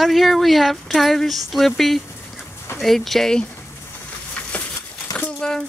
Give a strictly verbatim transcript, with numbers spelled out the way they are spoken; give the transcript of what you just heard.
Out here we have Titus, Libby, A J, Kula.